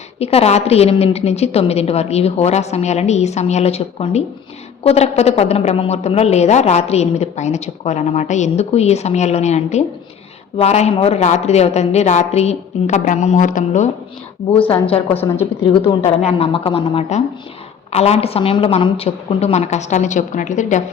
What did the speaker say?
ఇక రాత్రి 8 నుంచి 9 వరకు ఇవి హోరా సమయాలండి. ఈ సమయాల్లో చెప్పుకోండి. కుదరకపోతే పొద్దున బ్రహ్మముహూర్తంలో లేదా రాత్రి 8 పైన చెప్పుకోవాలన్నమాట. ఎందుకు ఈ సమయాల్లోనే అంటే వారాహి అమ్మవారు రాత్రి దేవత అండి. రాత్రి ఇంకా బ్రహ్మముహూర్తంలో భూ సంచార కోసం అని చెప్పి తిరుగుతూ ఉంటారని ఆ నమ్మకం అన్నమాట. అలాంటి సమయంలో మనం చెప్పుకుంటూ మన కష్టాన్ని చెప్పుకున్నట్లయితే.